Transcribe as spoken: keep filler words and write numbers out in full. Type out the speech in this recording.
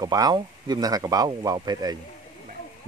កបោវាមិនដឹងថាកបោកបោភេទអី។